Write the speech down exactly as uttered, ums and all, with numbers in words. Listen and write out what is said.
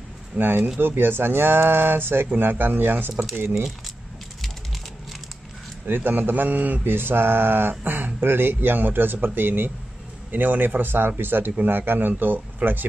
Nah, ini tuh biasanya saya gunakan yang seperti ini. Jadi teman-teman bisa beli yang model seperti ini. Ini universal, bisa digunakan untuk fleksibel.